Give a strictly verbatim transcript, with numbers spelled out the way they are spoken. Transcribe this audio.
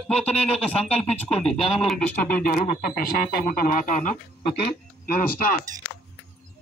పోతున్నాయని ఒక సంకల్పించుకోండి. ధ్యానంలో డిస్టర్బ్ ఏం చేయరు, మొత్తం ప్రశాంతంగా ఉంటుంది వాతావరణం. ఓకే, నేను స్టార్ట్.